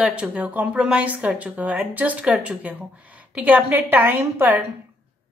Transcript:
कर चुके हो, कॉम्प्रोमाइज कर चुके हो, एडजस्ट कर चुके हो, ठीक है, अपने टाइम पर।